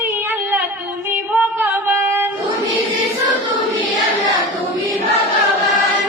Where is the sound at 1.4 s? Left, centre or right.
Right.